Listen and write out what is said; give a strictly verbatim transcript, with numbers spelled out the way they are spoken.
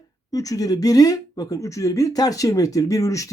üç üzeri biri, bakın üç üzeri biri ters çevirmektir. bir bölü üç.